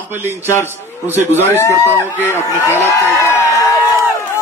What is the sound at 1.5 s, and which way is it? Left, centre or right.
Speech, left.